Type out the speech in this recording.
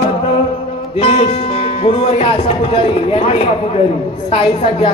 दिनेश गुरुवर्य आशा पुजारी यांनी आशा पुजारी. साईसाठी.